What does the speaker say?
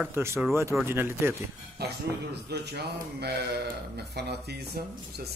Është ruajtur origjinaliteti. Është ruajtur çdo gjë me fanatizëm, se.